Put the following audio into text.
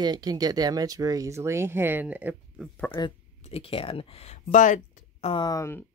It can get damaged very easily, and it can. But